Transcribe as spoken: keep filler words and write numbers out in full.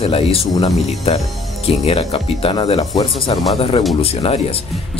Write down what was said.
Se la hizo una militar, quien era capitana de las Fuerzas Armadas Revolucionarias.